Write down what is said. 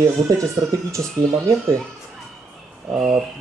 Вот эти стратегические моменты.